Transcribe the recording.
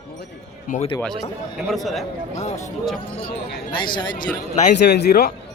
మొగితి వాస. నెంబర్ వస్తుందా? 970. 970.